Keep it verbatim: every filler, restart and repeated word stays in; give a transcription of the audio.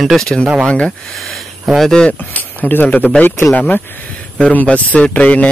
Interest இருந்தால் வாங்க. அதாவது எப்படி சொல்கிறது, பைக் இல்லாமல் வெறும் பஸ்ஸு, ட்ரெயின்.